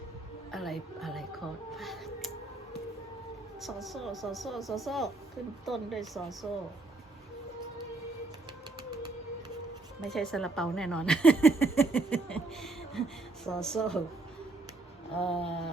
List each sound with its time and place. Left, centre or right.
0.5 s a woman's voice: centre
1.7 s music: centre
3.6 s speech: centre
10.1 s speech: centre
15.2 s a sound: centre